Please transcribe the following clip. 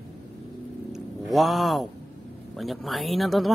Wow, banyak mainan teman-teman.